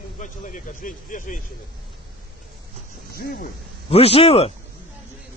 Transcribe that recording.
Два человека, две женщины. Живы? Вы живы?